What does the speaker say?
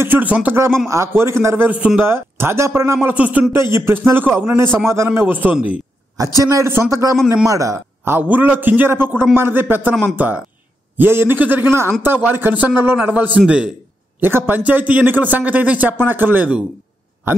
అధ్యక్షుడు సొంత గ్రామం ఆ కోరిక నెరవేరుస్తుందా? తాజా పరిణామాలు చూస్తుంటే ఈ ప్రశ్నలకు అవుననే సమాధానమే వస్తోంది. అచ్చెన్నాయుడు సొంత గ్రామం నిమ్మాడ. ఆ ఊరిలో కింజరాపు కుటుంబానిదే పెత్తనమంతా. ఏ ఎన్నిక జరిగినా అంతా వారి కనుసన్నల్లో నడవాల్సిందే. ఇక పంచాయతీ ఎన్నికల సంగతి అయితే చెప్పనక్కర్లేదు.